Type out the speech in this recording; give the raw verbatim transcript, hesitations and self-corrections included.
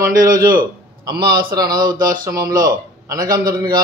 అండి ఈరోజు అమ్మ ఆసరా అనాథ వృద్ధాశ్రమంలో అన్నదానం జరిగింది.